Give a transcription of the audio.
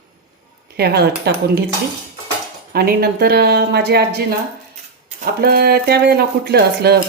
हे हळद टाकून घेतली. आणि नंतर माझी आजी ना आपलं त्यावेळेला कुठलं असलं.